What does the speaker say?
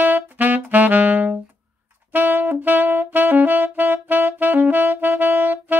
(no speech)